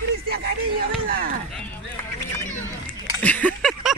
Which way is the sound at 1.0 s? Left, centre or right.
Right.